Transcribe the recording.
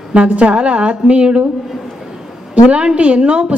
నాకు చాలా ఆత్మీయుడు. ఇలాంటి ఎన్నో.